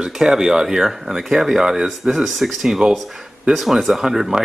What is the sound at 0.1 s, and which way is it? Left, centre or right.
Speech, centre.